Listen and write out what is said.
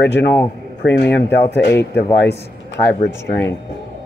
Original premium Delta 8 device hybrid strain.